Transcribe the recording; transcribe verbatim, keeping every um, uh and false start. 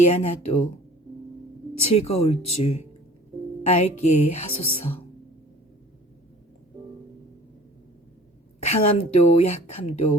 않아도 즐거울 줄 알게 하소서. 강함도 약함도.